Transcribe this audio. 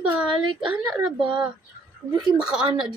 Ba, like ana ra ba? Hindi kay makaana.